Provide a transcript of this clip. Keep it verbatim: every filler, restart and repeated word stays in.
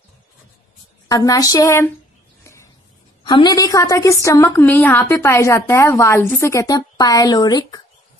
अग्नाशय है। हमने देखा था कि स्टमक में यहाँ पे पाया जाता है वाल्व, जिसे कहते हैं पायलोरिक।